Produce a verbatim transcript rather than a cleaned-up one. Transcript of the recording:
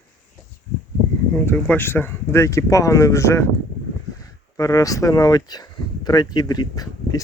Ну, так бачите, деякі пагони вже переросли навіть третій дріт.